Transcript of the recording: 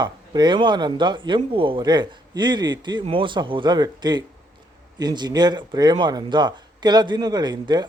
ಪ್ರೇಮಾನಂದ ಎಂಬುವವರೇ ಈ ರೀತಿ ಮೋಸ ಹೋದ ವ್ಯಕ್ತಿ. ಇಂಜಿನಿಯರ್ ಪ್ರೇಮಾನಂದ ಕೆಲ ದಿನಗಳ ಹಿಂದೆ.